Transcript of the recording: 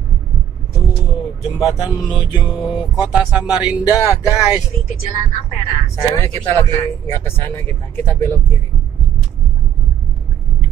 Tuh jembatan menuju kota Samarinda, guys. Kiri ke Jalan Ampera. Sayangnya kita lagi nggak ke sana, kita belok kiri.